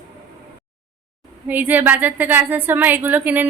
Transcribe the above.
এই যে বাজার থেকে আসার সময় এগুলো কিনে।